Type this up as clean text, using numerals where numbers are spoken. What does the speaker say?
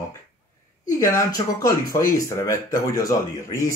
Igen ám, csak a kalifa észrevette, hogy az Ali.